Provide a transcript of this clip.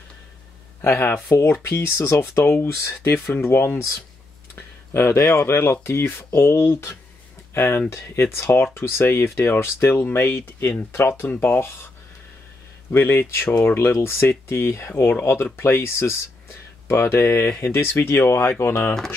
I have four pieces of those different ones. They are relative old and it's hard to say if they are still made in Trattenbach village or little city or other places. But in this video I'm gonna